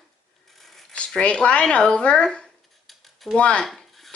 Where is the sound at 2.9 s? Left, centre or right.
Centre.